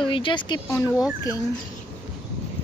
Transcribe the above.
We just keep on walking.